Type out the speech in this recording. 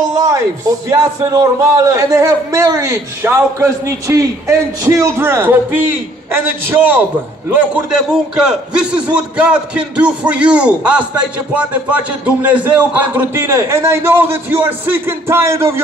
Lives. O viață normală. And they have marriage Și au căsnicii, and children copii, and a job. Locuri de muncă. This is what God can do for you. Asta e ce poate face Dumnezeu pentru tine. And I know that you are sick and tired of your